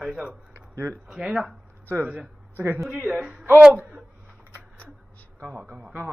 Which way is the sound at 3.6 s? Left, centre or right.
Right.